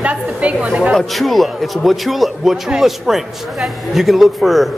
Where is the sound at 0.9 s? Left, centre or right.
Centre.